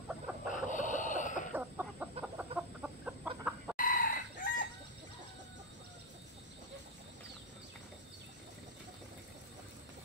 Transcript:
(no speech)